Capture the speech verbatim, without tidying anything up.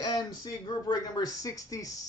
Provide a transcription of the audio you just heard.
N C Group Break number sixty.